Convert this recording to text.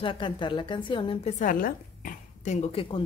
A cantar la canción, a empezarla, tengo que contar.